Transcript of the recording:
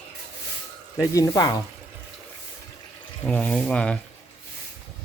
ได้ยินหรือเปล่า อะไรไม่มา